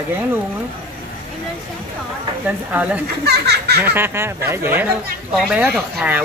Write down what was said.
Ghé luôn á. Em lên sáng rồi. Lên lên. Bé dễ. Con bé thật thà.